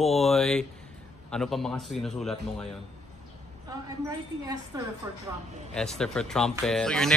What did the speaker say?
Boy. Ano pa mga sinusulat mo ngayon? I'm writing Esther for trumpet. Esther for trumpet. So your